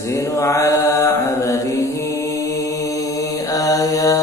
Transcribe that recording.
على عبده.